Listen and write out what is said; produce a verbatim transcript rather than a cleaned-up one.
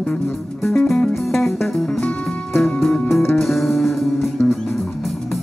(no speech)